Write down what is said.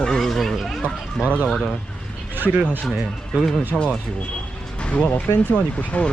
딱 말하자마자 쉬를 하시네. 여기서는 샤워하시고 누가 막 팬티만 입고 샤워를.